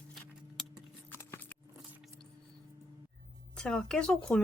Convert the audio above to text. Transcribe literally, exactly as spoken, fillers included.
제가 계속 고민.